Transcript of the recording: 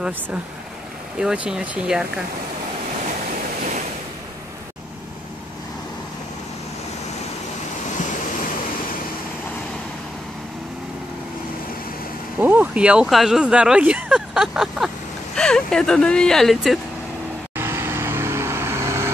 Все. И очень-очень ярко. Ух, я ухожу с дороги. Это на меня летит.